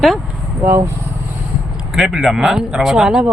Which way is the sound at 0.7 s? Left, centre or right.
Right.